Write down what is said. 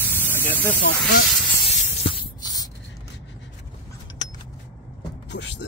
I got this on front. Push this.